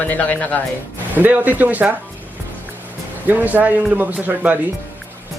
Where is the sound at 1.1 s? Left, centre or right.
Right.